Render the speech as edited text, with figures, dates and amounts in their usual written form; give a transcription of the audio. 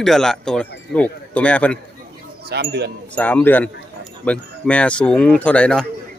เดือนละตัวลูกตัวแม่เพิ่น 3 เดือน 3 เดือน เบิ่งแม่สูงเท่าใดเนาะ